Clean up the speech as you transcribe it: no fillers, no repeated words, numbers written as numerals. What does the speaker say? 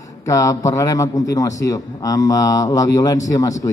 Que parlarem a continuació, amb la violència masclista.